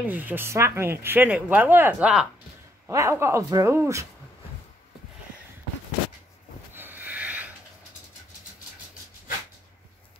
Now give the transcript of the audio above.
Just smacked me in the chin, it well hurt that. I bet I've got a bruise.